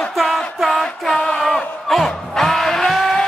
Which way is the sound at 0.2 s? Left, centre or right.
Centre.